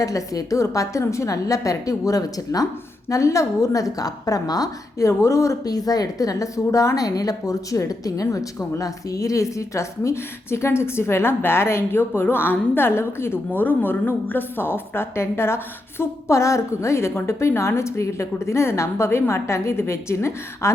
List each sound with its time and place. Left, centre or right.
0.0 s a woman's voice: left